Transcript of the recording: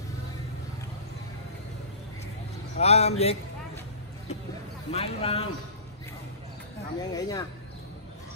À, ông Việt. Mai có ra không? Ông nghỉ nha.